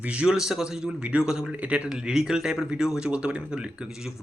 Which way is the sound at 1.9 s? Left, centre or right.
Centre.